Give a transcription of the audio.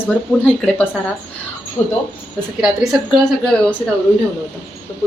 दिवसभर पुन्हा इकडे पसारा होतो, जसं की रात्री सगळं सगळं व्यवस्थित आवरून ठेवलं होतं. तर.